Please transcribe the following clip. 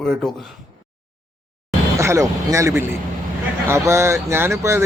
കേട്ടു. ഹലോ, ഞാൻ ലിബില്ലി. അപ്പോൾ ഞാനിപ്പോൾ.